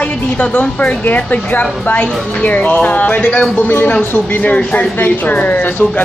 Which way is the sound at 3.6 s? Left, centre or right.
Left.